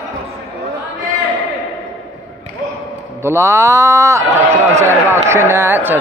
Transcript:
Abdullah, təkrar zərbə Akşinə.